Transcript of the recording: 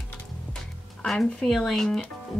I'm feeling